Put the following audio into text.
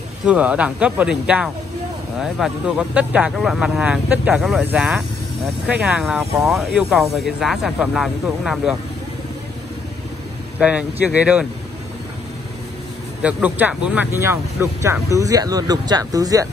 Thửa đẳng cấp và đỉnh cao. Đấy, và chúng tôi có tất cả các loại mặt hàng, tất cả các loại giá. Đấy, khách hàng nào có yêu cầu về cái giá sản phẩm nào chúng tôi cũng làm được. Đây là những chiếc ghế đơn được đục chạm bốn mặt như nhau, đục chạm tứ diện luôn, đục chạm tứ diện.